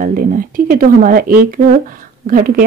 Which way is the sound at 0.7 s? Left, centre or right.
Right.